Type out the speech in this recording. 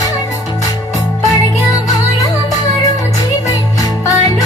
पड़ गया मारा मारो जी मैं।